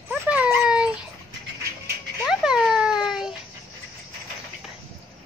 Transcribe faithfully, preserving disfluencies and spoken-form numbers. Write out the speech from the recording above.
Bye-bye. Bye-bye.